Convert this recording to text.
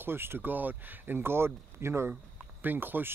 Close to God, and God, being close.